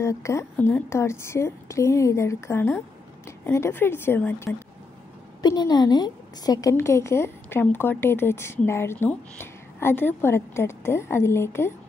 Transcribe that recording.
അതൊക്കെ ഒന്ന് തുടച്ച് ക്ലീൻ ചെയ്തെടുക്കുകയാണ്. എന്നിട്ട് ഫ്രിഡ്ജിൽ മാറ്റി. പിന്നെ ഞാൻ second cake crumb coat ചെയ്ത് വെച്ചിട്ടുണ്ടായിരുന്നു. അത് പുറത്തെടുത്ത് അതിലേക്ക്